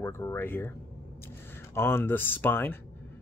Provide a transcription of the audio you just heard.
Work right here. On the spine,